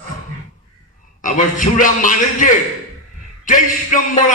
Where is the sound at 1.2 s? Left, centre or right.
Left.